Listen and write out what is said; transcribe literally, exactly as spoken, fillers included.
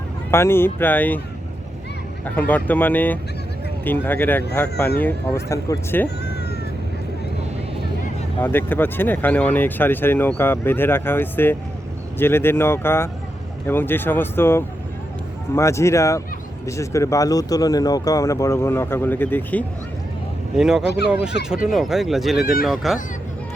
পানি প্রায় এখন বর্তমানে তিন ভাগের এক ভাগ পানি অবস্থান করছে। আর দেখতে পাচ্ছেন এখানে অনেক সারি সারি নৌকা বেঁধে রাখা হয়েছে, জেলেদের নৌকা এবং যে সমস্ত মাঝিরা বিশেষ করে বালু উত্তোলনের নৌকা, আমরা বড় বড় নৌকাগুলোকে দেখি। এই নৌকাগুলো অবশ্য ছোট নৌকা, এগুলো জেলেদের নৌকা।